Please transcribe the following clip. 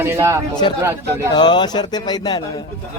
Nila, congratulations. Oh, certified na. No?